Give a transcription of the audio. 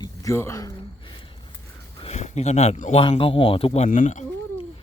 เยอะ นี่ขนาดว่างก็ห่อทุกวันนั้นน่ะ ดูดู